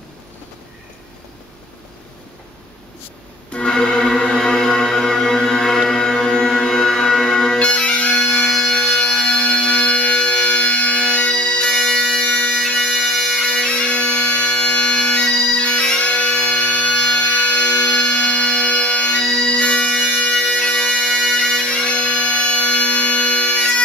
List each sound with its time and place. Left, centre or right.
3.5 s music: centre
7.5 s bagpipes: left
8.5 s music: centre
15.4 s bagpipes: left
17.0 s music: left
19.2 s bagpipes: left